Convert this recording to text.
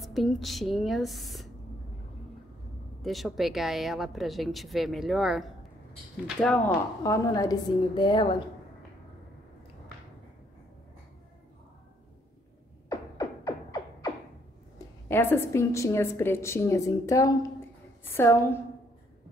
Pintinhas. Deixa eu pegar ela pra gente ver melhor. Então, ó no narizinho dela. Essas pintinhas pretinhas, então, são